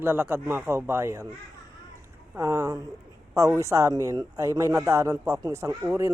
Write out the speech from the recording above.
Lalakad mga kaubayan, pauwi sa amin ay may nadaanan po akong isang uri.